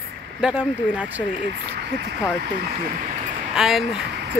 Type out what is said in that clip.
That I'm doing actually is critical thinking. And to